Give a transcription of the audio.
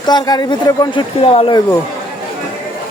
তরকারির ভিতরে কোন শুটকিটা ভালো হইব?